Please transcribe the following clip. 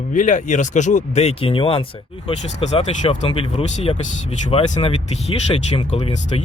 Автомобіля і розкажу деякі нюанси. І хочу сказати, що автомобіль в русі якось відчувається навіть тихіше, чим коли він стоїть.